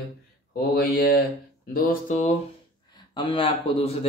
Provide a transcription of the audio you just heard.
हो गई है। दोस्तों अब मैं आपको दूसरे।